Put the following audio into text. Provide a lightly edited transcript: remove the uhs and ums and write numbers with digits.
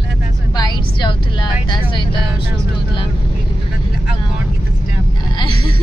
Bites ଯାଉଥିଲା, ତା ସହିତ ସୁଟ୍ ହଉଥିଲା। ଆଉ କ'ଣ ଗୀତ ସେଟା?